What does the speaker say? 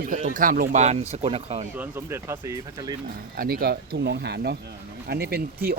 ตรงข้ามโรงพยาบาลสกลนคร สวนสมเด็จพระศรีพัชรินทร์ อันนี้ก็ทุ่งหนองหานเนาะ อันนี้เป็นที่